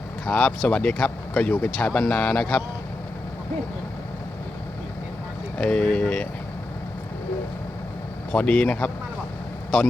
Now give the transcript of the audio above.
ครับ สวัสดีครับ ก็อยู่กับชายบ้านนานะครับ พอดีนะครับ ตอน